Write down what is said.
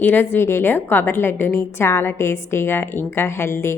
ఈరోజు వీడియోలో కొబ్బరి లడ్డూని చాలా టేస్టీగా ఇంకా హెల్దీ.